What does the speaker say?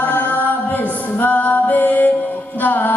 বিসবাবে।